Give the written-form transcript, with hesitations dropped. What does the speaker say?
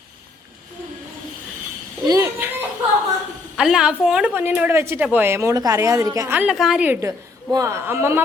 അല്ല, ആ ഫോണ് പൊന്നിനോട് വെച്ചിട്ടാ പോയേ, മോള് കരയാതിരിക്കാൻ. അല്ല, കാര്യമായിട്ട് അമ്മമ്മ.